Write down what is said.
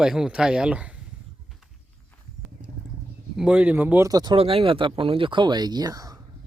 ભાઈ શું થાય? હાલો, બોયડીમાં બોર તો થોડોક આવ્યા હતા, પણ જો ખવાઈ ગયા.